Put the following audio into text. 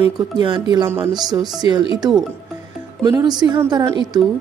Pengikutnya di laman sosial itu. Menerusi hantaran itu,